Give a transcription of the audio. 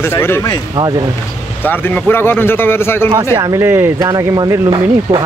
हजुर। 4 दिनमा पुरा गर्नुहुन्छ तपाईँहरूले साइकलमा? अस्ति हामीले जानकी मन्दिर लुम्बिनी पोखरा।